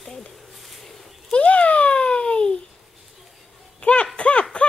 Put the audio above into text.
Yay! Clap, clap, clap.